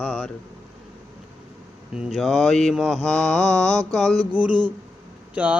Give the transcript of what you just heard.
জয় মহাকাল গুরু।